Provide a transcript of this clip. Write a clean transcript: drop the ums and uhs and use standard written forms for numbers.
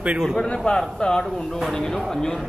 ഇവിടുന്ന് ഇപ്പൊ അറുത്ത ആട് കൊണ്ടുപോകണമെങ്കിലും 500.